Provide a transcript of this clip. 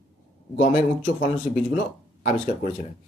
গমের উচ্চ ফলনশীল বীজগুলো আবিষ্কার করেছিলেন।